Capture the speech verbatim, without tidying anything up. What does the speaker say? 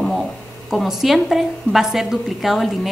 Como, como siempre, va a ser duplicado el dinero.